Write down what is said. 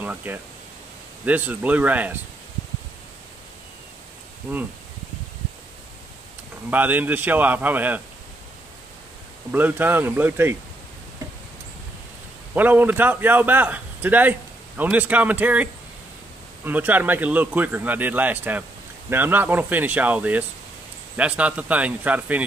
Like that. This is blue rice. By the end of the show, I'll probably have a blue tongue and blue teeth. What I want to talk to y'all about today on this commentary, I'm going to try to make it a little quicker than I did last time. Now, I'm not going to finish all this. That's not the thing to try to finish.